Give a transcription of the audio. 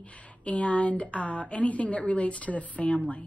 and anything that relates to the family.